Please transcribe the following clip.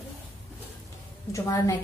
जो हमारा नेक।